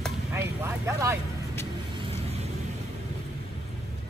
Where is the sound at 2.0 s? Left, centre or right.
Right.